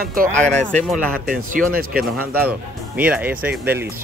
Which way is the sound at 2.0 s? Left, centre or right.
Centre.